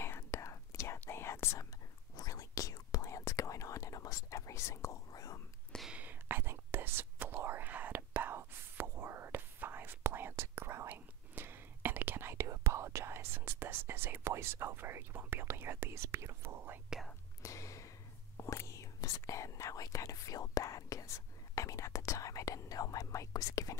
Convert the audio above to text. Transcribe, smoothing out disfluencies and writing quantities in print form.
And yeah, they had some really cute plants going on in almost every single room. I think this floor had about 4 to 5 plants growing. And again, I do apologize since this is a voiceover, you won't be able to hear these beautiful, like, leaves. And now I kind of feel bad because, I mean, at the time I didn't know my mic was giving